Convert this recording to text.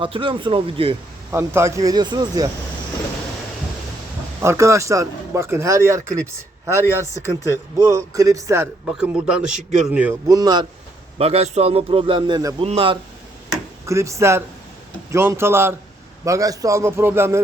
Hatırlıyor musun o videoyu? Hani takip ediyorsunuz ya. Arkadaşlar bakın her yer klips. Her yer sıkıntı. Bu klipsler bakın buradan ışık görünüyor. Bunlar bagaj su alma problemlerine. Bunlar klipsler, contalar, bagaj su alma problemleri.